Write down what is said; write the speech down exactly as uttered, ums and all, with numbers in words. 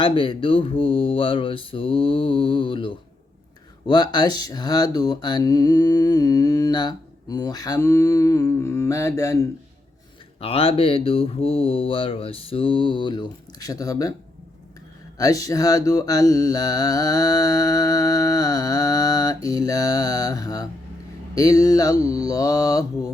আবদুহু ওয়া রাসূলুহু ওয়া আশহাদু আন্না মুহাম্মাদান আবদুহু ওয়া রাসূলুহু। একসাথে হবে আশহাদু আল্লা ইলাহা ইল্লাল্লাহু।